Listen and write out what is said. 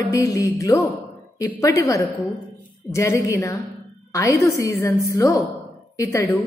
కబడ్డీ లీగ్లో ఇప్పటి వరకు జరిగిన 5 సీజన్స్లో ఇతడు.